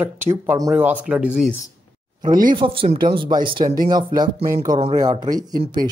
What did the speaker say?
Obstructive pulmonary vascular disease. Relief of symptoms by stenting of left main coronary artery in patients.